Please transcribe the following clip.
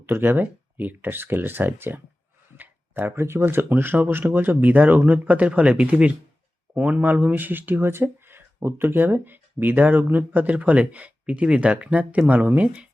উত্তর কী হবে? রিক্টার স্কেলের সাহায্যে। তারপরে কি বলছে 19 নম্বর প্রশ্ন বলছে বিদার অগ্ন্যুৎপাতের ফলে পৃথিবীর কোন মালভূমি সৃষ্টি হয়েছে? উত্তর কী হবে? বিদার অগ্ন্যুৎপাতের ফলে পৃথিবীর দাক্ষিণাত্য মালভূমির